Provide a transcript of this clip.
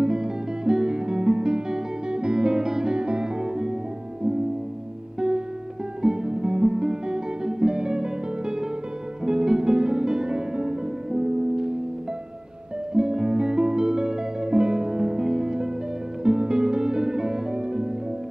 (no speech)